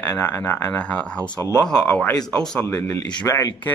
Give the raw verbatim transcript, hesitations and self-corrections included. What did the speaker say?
أنا أنا أنا ه- هوصل لها أو عايز أوصل لل- للاشباع الكامل.